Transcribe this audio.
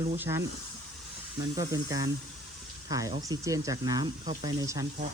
ลุชั้น มันก็เป็นการ ถ่ายออกซิเจนจากน้ำเข้าไปในชั้นเพาะ